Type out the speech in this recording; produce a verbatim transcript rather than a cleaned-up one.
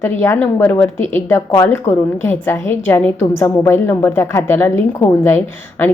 तर या नंबरवरती एकदा कॉल करून घ्यायचा आहे, ज्याने तुमचा मोबाईल नंबर त्या खात्याला लिंक होऊन जाईल आणि.